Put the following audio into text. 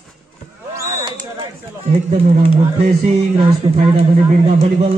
एकदमै राम्रो प्लेसिङ र यसको फाइदा भने बिर्गा भलिबल।